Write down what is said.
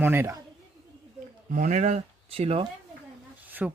মনেরা ছিল।